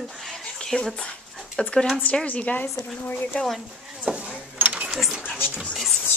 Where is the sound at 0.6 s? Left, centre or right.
Centre.